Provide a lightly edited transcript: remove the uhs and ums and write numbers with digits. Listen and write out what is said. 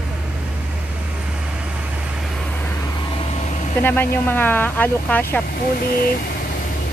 Ito naman yung mga alocasia puli.